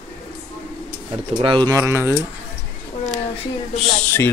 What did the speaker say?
അടുത്ത പ്രാവ് എന്ന് പറയുന്നത് ഷീൽഡ്.